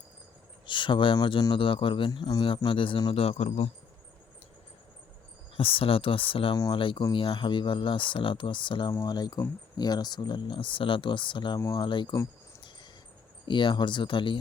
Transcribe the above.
সবাই আমার জন্য দোয়া করবেন, আমিও আপনাদের জন্য দোয়া করব। আসসালাতু আসসালামু আলাইকুম ইয়া হাবিবাল্লাহ, আসসালাতু আসসালামু আলাইকুম ইয়া রাসূলুল্লাহ, আসসালাতু আসসালামু আলাইকুম ইয়া হযরত আলী।